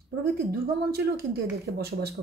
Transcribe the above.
প্রভৃতি দুর্গম অঞ্চলেও কিন্তু এদেরকে বসবাস।